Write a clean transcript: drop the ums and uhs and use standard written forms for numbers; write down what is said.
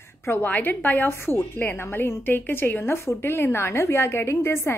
Provided by our food, അല്ലേ? നമ്മൾ intake ചെയ്യുന്ന ഫുഡിൽ നിന്നാണ് we are getting this.